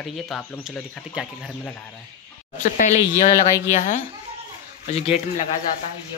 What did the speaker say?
रही है। तो आप लोग चलो दिखाते क्या क्या घर में लगा रहा है। सबसे पहले ये वाला लगाई गया है और जो गेट में लगाया जाता है ये।